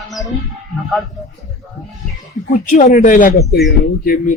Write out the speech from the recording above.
అన్నారు, నా కడుపు నొస్తుంది. కుచ్చు అనే డైలాగ్ వస్తుంది కదా ఊరికే మీరు.